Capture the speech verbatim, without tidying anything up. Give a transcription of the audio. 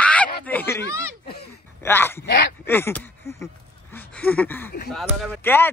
तेरी। क्या?